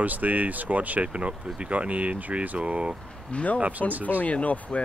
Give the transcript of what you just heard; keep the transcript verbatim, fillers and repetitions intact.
How's the squad shaping up? Have you got any injuries or No, fun, absences? funnily enough,